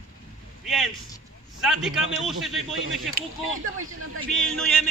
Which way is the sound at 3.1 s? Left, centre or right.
Right.